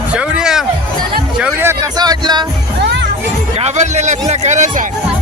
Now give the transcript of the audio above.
शौर्य, शौर्य, कसा वाटला? घाबरलेलाच ना, खरं सांग.